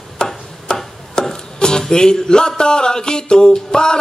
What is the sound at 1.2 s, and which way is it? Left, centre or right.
Music, left.